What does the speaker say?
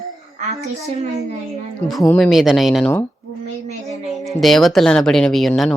ఆకాశమందునైనను, భూమి మీదనైనను, భూమి మీదనైనను, దేవతలనబడినవి ఉన్నను.